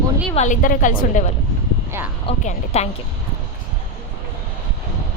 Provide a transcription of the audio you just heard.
Only వాళ్ళిద్దరే కలిసి ఉండేవాళ్ళు. యా, ఓకే అండి, thank you.